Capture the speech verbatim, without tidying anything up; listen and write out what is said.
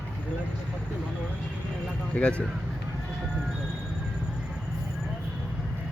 ঠিক আছে।